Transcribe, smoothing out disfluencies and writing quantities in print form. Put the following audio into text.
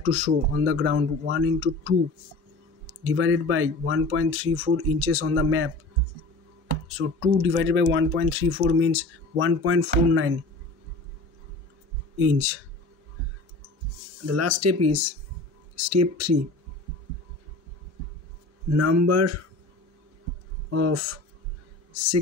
To show on the ground 1 into 2 divided by 1.34 inches on the map. So 2 divided by 1.34 means 1.49 inch. The last step is step 3, number of